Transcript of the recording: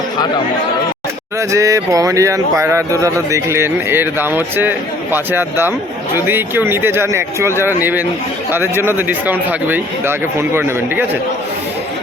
আপনারা যে পমেরিয়ান পায়রা জোড়াটা দেখলেন, এর দাম হচ্ছে 5000 দাম। যদি কেউ নিতে চান, অ্যাকচুয়াল যারা নেবেন তাদের জন্য তো ডিসকাউন্ট থাকবেই, দাদাকে ফোন করে নেবেন, ঠিক আছে?